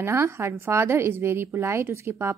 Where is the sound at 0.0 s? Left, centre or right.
Right.